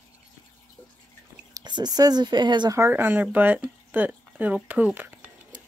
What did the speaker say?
Because it says if it has a heart on their butt that it'll poop.